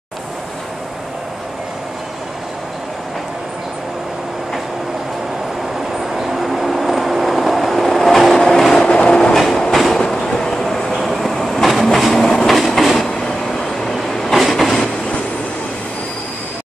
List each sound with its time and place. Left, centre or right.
6.1 s train: centre
8.4 s vehicle: centre
8.7 s vehicle: left
9.8 s train: centre